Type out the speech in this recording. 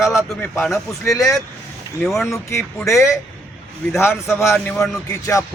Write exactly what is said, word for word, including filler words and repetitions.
तुम्ही पानं पुसलेले आहेत. निवडणुकी पुढे, विधानसभा निवडणुकीच्या.